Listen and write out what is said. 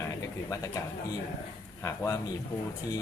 ก็คือมาตรการที่ หากว่ามีผู้ที่